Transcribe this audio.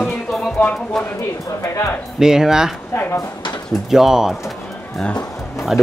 มีตัวมังกรข้างบนนะพี่เปิดไฟได้ นี่ใช่ไหม ใช่ครับ สุดยอดนะมาดู